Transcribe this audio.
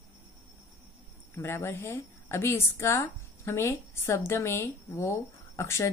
बराबर है। अभी इसका हमें शब्द में वो अक्षर।